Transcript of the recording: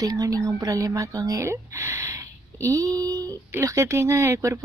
Tengo ningún problema con él. Y los que tengan el cuerpo